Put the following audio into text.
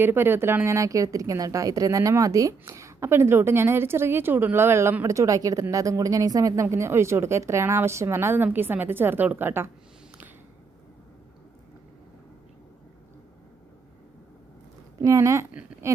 ഒരു പരുവത്തിലാണ് ഞാൻ ആക്കി എടുത്തിരിക്കുന്നത് കേട്ടോ. ഇത്രയും തന്നെ മതി. അപ്പോൾ ഇതിലോട്ട് ഞാൻ ഒരു ചെറിയ ചൂടുള്ള വെള്ളം ഇവിടെ ചൂടാക്കി എടുത്തിട്ടുണ്ട്. അതും കൂടി ഞാൻ ഈ സമയത്ത് നമുക്ക് ഒഴിച്ചു കൊടുക്കാം. എത്രയാണ് ആവശ്യം പറഞ്ഞാൽ അത് നമുക്ക് ഈ സമയത്ത് ചേർത്ത് കൊടുക്കാം കേട്ടോ. ഞാൻ